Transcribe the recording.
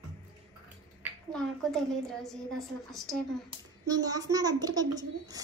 నాకు తెలియదు రోజు, ఇది అసలు ఫస్ట్ టైం. నేను చేస్తున్నా అద్దరి పెద్ద చూడు.